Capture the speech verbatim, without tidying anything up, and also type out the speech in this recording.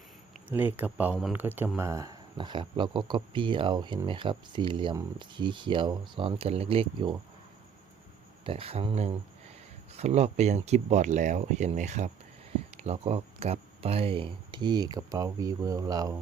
เลขกระเป๋ามันก็จะมานะครับ เราก็ Copy เอาเห็นไหมครับ สี่เหลี่ยมสีเขียวซ้อนกันเล็กๆอยู่ แต่ครั้งหนึ่ง คัดลอกไปยัง clipboard แล้วเห็นไหมครับ เราก็กลับไปที่กระเป๋า WeWorld เรา